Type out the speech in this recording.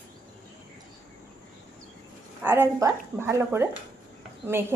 আর একবার ভালো করে মেখে।